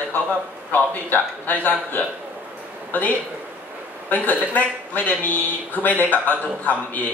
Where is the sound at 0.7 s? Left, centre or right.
Left.